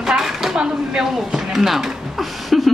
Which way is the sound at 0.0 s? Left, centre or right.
Centre.